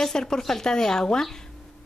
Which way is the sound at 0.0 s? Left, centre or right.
Centre.